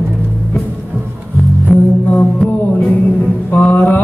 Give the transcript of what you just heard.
Ένα πολύ.